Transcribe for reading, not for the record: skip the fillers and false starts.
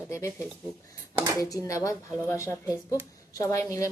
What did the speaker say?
দেবে। ফেসবুক আমাদের জিন্দাবাদ, ভালোবাসার ফেসবুক, সবাই মিলে।